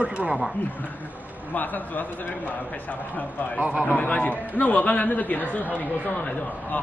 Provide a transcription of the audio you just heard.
吃多少吧？马上主要是这边马上快下班了，不好意思。好好好，没关系。那我刚才那个点的生蚝，你给我送上来就好了。